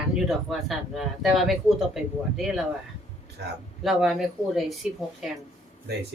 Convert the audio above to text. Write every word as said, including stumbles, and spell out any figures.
อยู่ดอกว่าซั่นว่า แต่ว่าแม่ครูต้องไปบวชเด้เราว่า ครับ เราว่าแม่ครูได้สิบหกแท่ง ได้